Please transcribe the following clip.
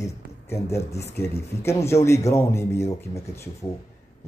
كان دار disqualifié، كانوا جاو les grands numéros كما كتشوفوا.